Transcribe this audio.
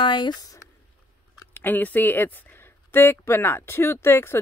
Nice. And you see it's thick, but not too thick. So